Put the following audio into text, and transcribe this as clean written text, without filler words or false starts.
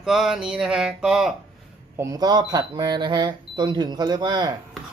ก็นี้นะฮะก็ ผมก็ผัดมานะฮะจนถึงเขาเรียกว่า